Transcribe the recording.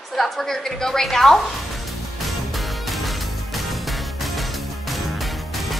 So that's where we're gonna go right now.